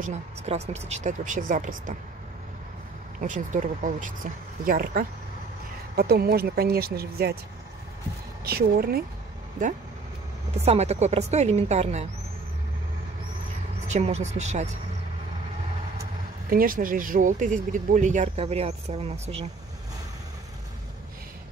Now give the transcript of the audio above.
Можно с красным сочетать вообще запросто. Очень здорово получится. Ярко. Потом можно, конечно же, взять черный, да? Это самое такое простое, элементарное, с чем можно смешать. Конечно же, и желтый. Здесь будет более яркая вариация у нас уже.